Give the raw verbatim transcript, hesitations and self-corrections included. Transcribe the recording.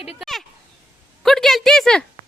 कुठं गेलतीस?